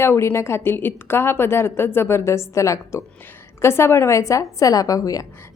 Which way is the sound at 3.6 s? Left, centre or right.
Left.